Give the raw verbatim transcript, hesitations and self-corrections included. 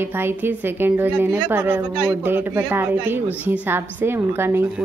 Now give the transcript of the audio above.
आई थी second dose लेने पर, वो डेट बता रही थी, उस हिसाब से उनका नहीं।